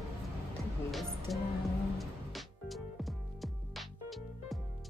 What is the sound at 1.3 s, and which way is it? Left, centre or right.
Music, centre.